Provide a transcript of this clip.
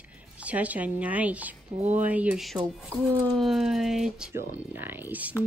Such a nice boy. You're so good. So nice.